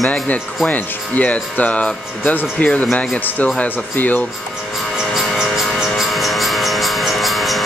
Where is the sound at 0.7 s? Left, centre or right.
Left.